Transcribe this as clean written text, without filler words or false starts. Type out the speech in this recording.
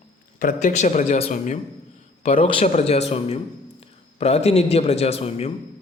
ప్రత్యక్ష ప్రజాస్వామ్యం, పరోక్ష ప్రజాస్వామ్యం, ప్రాతినిధ్య ప్రజాస్వామ్యం.